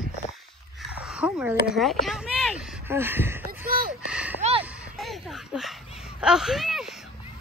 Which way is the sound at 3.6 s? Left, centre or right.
Right.